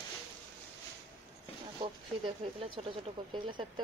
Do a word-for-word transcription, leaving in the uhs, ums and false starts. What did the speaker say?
Kofi ଦେଖ ହେଇଥିଲା, ଛୋଟ ଛୋଟ କୋଫି ହେଇଥିଲା ସେତେ।